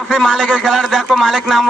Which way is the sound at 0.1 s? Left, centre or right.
Centre.